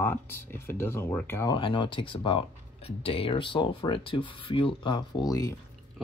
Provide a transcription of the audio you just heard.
If it doesn't work out, I know it takes about a day or so for it to fully.